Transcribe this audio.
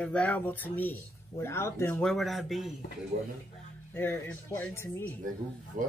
They're valuable to me. Without them, where would I be? They what now? They're important to me. They who? What?